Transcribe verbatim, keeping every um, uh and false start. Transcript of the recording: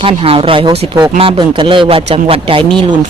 พันห้าร้อยหกสิบหก มาเบิ่งกันเลยว่าจังหวัดใดมีลุ้น